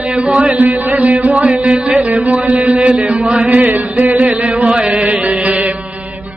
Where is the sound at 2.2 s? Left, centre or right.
Right.